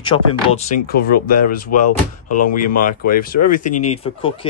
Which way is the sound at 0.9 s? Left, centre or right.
Left.